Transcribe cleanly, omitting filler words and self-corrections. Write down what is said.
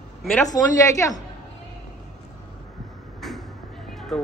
मेरा फोन लिया है क्या? तो।